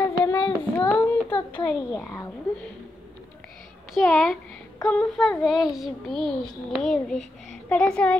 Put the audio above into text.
Fazer mais um tutorial, que é como fazer gibis, livros para seu.